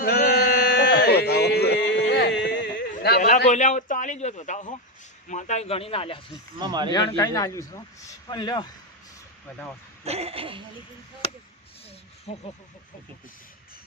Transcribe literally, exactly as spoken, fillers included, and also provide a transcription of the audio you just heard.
પેલા બોલ્યા હોત તો આલી જોત બધા હો. માતાએ ગણી ના આલ્યા છે, વેણ કઈ ના આલ્યું છે, પણ લ્યો બધા.